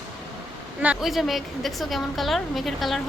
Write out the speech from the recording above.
না, ওই যে মেঘ দেখছো কেমন কালার, মেঘের কালার।